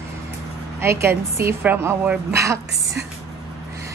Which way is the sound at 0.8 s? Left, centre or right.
Centre.